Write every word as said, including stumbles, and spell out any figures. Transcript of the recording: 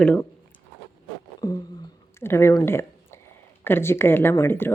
ರವೆ ಉಂಡೆ, ಕರ್ಜಿಕಾಯಿ ಎಲ್ಲ ಮಾಡಿದರು.